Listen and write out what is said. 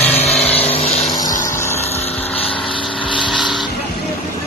(no speech)